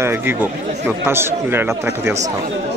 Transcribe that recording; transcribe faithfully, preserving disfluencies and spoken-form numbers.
كيكو، ما بقاش اللي على الطريق ديال الصحراء.